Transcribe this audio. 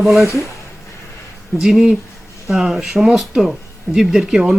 বলা হয়েছে যিনি সমস্ত জীবদেরকে।